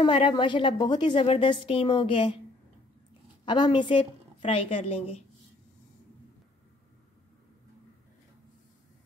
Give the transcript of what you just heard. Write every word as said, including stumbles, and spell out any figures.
हमारा माशाल्लाह बहुत ही ज़बरदस्त स्टीम हो गया है। अब हम इसे फ्राई कर लेंगे।